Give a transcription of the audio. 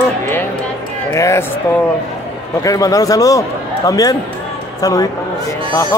Bien. Eso es todo. ¿No quieren mandar un saludo? ¿También? Saludito. Ah,